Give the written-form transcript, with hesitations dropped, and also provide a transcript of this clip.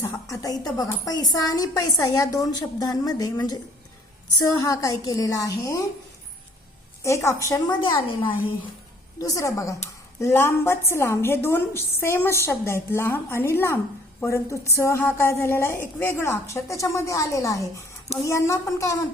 आता इथं बघा, पैसा आणि पैसा या दोन शब्दांमध्ये म्हणजे च हा काय केलेला आहे? एक अक्षरमध्ये आलेला आहे. दुसरं बघा, लांबच लांब, हे दोन सेमच शब्द आहेत, लांब आणि लांब, परंतु च हा काय झालेला आहे? एक वेगळं अक्षर त्याच्यामध्ये आलेला आहे. मग यांना पण काय म्हणतात?